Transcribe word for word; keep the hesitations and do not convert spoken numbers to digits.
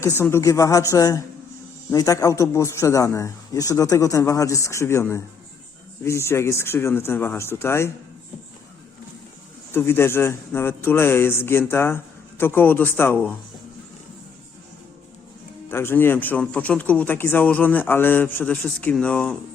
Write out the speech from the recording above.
Jakie są długie wahacze. No i tak auto było sprzedane. Jeszcze do tego ten wahacz jest skrzywiony. Widzicie, jak jest skrzywiony ten wahacz tutaj. Tu widać, że nawet tuleja jest zgięta. To koło dostało. Także nie wiem, czy on od początku był taki założony, ale przede wszystkim no.